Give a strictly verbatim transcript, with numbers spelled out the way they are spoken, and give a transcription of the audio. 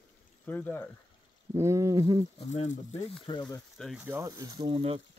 Through there. Mm-hmm. And then the big trail that they got is going up.